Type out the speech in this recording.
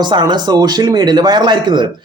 ആണ് സോഷ്യൽ മീഡിയയിൽ വൈറലായിരിക്കുന്നത്.